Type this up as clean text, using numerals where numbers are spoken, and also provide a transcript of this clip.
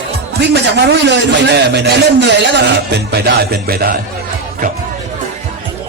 วิ่งมาจากมารุ่ยเลย ไม่แน่ไม่แน่ เริ่มเหนื่อยแล้วตอนนี้ เป็นไปได้เป็นไปได้ครับ